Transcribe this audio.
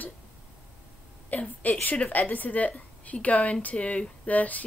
It should have edited it. If you go into this,